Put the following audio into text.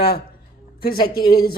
그 새끼.